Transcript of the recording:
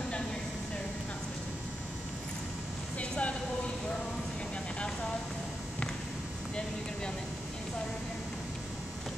Come down here since they're not switching. Same side of the pole you were on, so you're gonna be on the outside. Devin, you're gonna be on the inside right here.